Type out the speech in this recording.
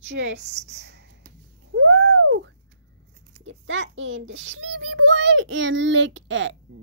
Just, woo! Get that in the sleevey boy, and look at